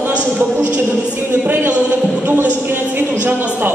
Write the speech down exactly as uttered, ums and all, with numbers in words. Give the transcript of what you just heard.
Наших бабусь чи дідусів не прийняли, вони подумали, що кінець світу вже настав.